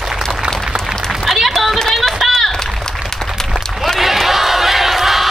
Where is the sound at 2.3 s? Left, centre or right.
Centre.